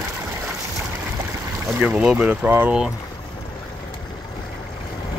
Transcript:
I'll give a little bit of throttle.